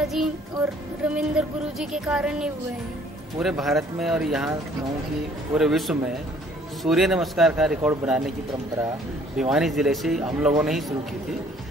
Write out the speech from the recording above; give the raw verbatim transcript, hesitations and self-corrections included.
जी और रविंद्र गुरु जी के कारण ही हुए हैं। पूरे भारत में और यहाँ कहूँ कि पूरे विश्व में सूर्य नमस्कार का रिकॉर्ड बनाने की परंपरा भिवानी ज़िले से हम लोगों ने ही शुरू की थी।